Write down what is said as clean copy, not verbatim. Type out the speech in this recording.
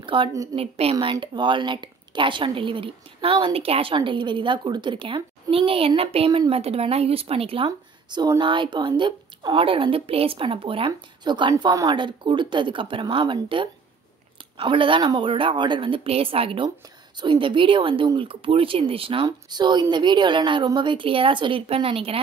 Card, net payment, wallet, cash on delivery. நான் வந்து cash on delivery தான் கொடுத்துருக்கேன். நீங்கள் என்ன பேமெண்ட் மெத்தட் வேணால் யூஸ் பண்ணிக்கலாம். ஸோ நான் இப்போ வந்து ஆர்டர் வந்து ப்ளேஸ் பண்ண போகிறேன். So confirm order கொடுத்ததுக்கப்புறமா வந்துட்டு அவ்வளோதான், நம்மளோட ஆர்டர் வந்து ப்ளேஸ் ஆகிடும். ஸோ இந்த வீடியோ வந்து உங்களுக்கு பிடிச்சிருந்துச்சுன்னா, ஸோ இந்த வீடியோவில் நான் ரொம்பவே கிளியராக சொல்லியிருப்பேன்னு நினைக்கிறேன்.